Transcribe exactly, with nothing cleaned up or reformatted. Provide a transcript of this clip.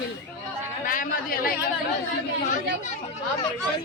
Ma'am ಅದು ಎಲ್ಲ ಈಗ.